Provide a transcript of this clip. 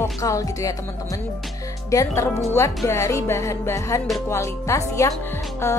Lokal gitu ya teman-teman, dan terbuat dari bahan-bahan berkualitas yang